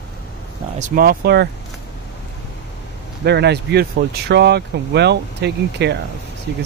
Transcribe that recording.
Nice muffler. Very nice, beautiful truck, well taken care of. So you can